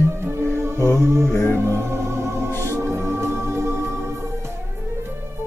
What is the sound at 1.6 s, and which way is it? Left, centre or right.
Music, right.